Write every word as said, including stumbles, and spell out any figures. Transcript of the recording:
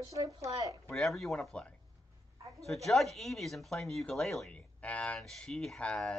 What should I play? Whatever you want to play. So Judge Evie is in playing the ukulele, and she has.